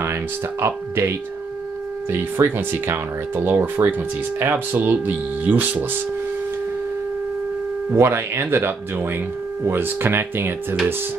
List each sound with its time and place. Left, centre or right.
0.0 s speech: right
7.9 s speech: right